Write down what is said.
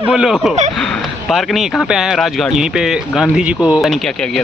बोलो। पार्क नहीं, कहाँ पे आए हैं? राजघाट। यहीं पे गांधी जी को पता नहीं क्या क्या गया।